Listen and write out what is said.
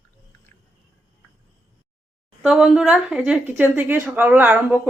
তো বন্ধুরা, এই যে কিচেন থেকে সকালবেলা আরম্ভ।